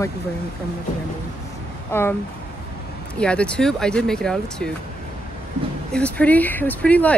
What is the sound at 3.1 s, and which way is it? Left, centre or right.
Speech, centre.